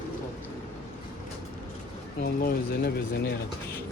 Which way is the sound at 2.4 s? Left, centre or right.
Left.